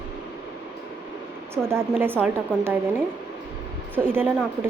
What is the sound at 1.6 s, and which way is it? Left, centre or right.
Speech, centre.